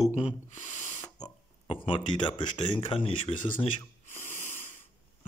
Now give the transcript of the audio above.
Gucken, ob man die da bestellen kann, ich weiß es nicht.